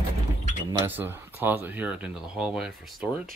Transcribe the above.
A nice closet here at the end of the hallway for storage.